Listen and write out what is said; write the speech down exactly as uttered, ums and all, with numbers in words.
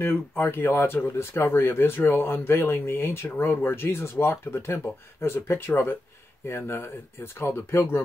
New archaeological discovery of Israel unveiling the ancient road where Jesus walked to the temple. There's a picture of it, and uh, it's called the Pilgrim.